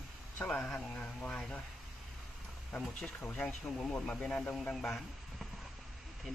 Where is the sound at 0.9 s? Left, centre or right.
Left.